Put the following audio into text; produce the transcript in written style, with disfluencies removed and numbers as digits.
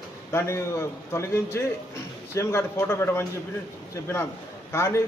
దాన్ని తొలగించి సీఎం గారి ఫోటో పెట్టమని చెప్పినాం. కానీ.